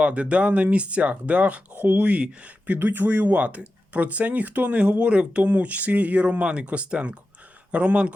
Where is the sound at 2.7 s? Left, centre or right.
Right.